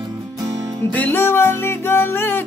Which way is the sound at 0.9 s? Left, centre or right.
Left.